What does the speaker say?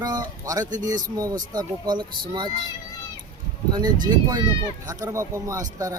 ભારત દેશમાં વસતા ગોપાલક સમાજ અને જે કોઈ લોકો ઠાકર બાપામાં આસ્થા.